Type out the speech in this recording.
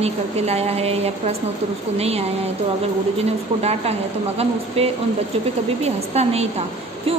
नहीं करके लाया है या प्रश्न उत्तर उसको नहीं आया है, तो अगर गुरुजी ने उसको डांटा है तो मगन उस पर, उन बच्चों पे कभी भी हंसता नहीं था। क्यों?